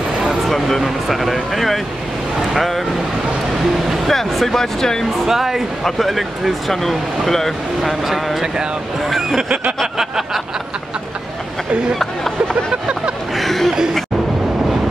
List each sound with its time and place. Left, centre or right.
0.5 s speech: centre
4.1 s speech: centre
5.2 s speech: centre
9.3 s snicker: right
9.9 s a sound: centre
13.3 s a sound: centre